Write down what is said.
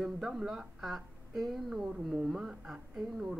Dame-là a énormément, a énormément.